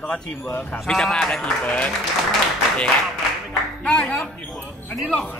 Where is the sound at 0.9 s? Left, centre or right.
Centre.